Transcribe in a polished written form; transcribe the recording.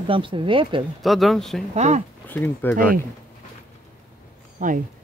Dá pra você ver, Pedro? Tá dando sim. Tá? Tô conseguindo pegar aí aqui. Aí.